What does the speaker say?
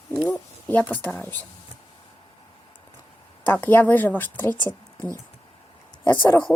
Ну, я постараюся. Так, я вижив аж 30 днів. Я це рахую.